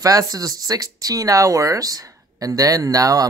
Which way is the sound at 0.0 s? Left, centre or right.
Right.